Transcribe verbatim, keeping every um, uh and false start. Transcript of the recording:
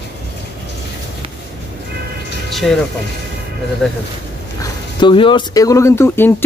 সেরকম, এটা দেখেন। তো ভিউয়ার্স, এগুলো কিন্তু।